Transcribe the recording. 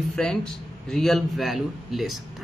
Different real value ले सकता है।